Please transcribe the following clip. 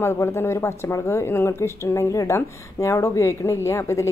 അതുപോലെ തന്നെ ഒരു പച്ചമുളക് നിങ്ങൾക്ക് ഇഷ്ടമുണ്ടെങ്കിൽ ഇടാം. ഞാൻ അവിടെ ഉപയോഗിക്കണില്ല. അപ്പോൾ ഇതിലേക്ക്